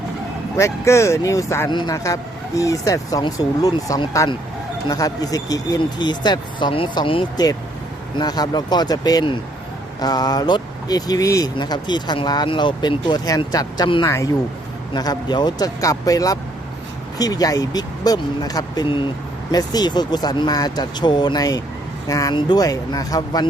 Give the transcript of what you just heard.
แวกเกอร์นิวสันนะครับ EZ20 รุ่น 2 ตันนะครับอิเซกิ NTZ 227นะครับแล้วก็จะเป็น รถ ATV นะครับที่ทางร้านเราเป็นตัวแทนจัดจำหน่ายอยู่นะครับ เดี๋ยวจะกลับไปรับ พี่ใหญ่บิ๊กเบิ้มนะครับเป็นเมสซี่เฟอร์กูสันมาจัดโชว์ในงานด้วยนะครับวัน